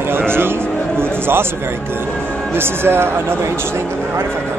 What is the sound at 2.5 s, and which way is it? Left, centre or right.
Speech, right.